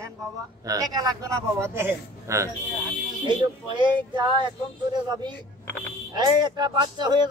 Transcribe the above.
বাবা, টাকা লাগবে না বাবা, দেখেন। হ্যাঁ। এই যা এখন চলে যাবি, এই একটা বাচ্চা হয়ে।